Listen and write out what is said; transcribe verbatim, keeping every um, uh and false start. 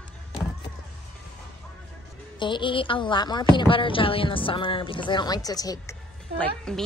They eat a lot more peanut butter jelly in the summer because they don't like to take like meat.